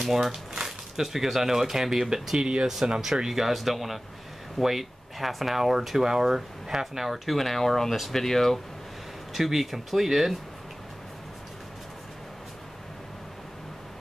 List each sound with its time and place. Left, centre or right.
0.0 s speech: centre
2.4 s speech: right
3.0 s speech: centre
7.3 s speech: centre
9.3 s speech: centre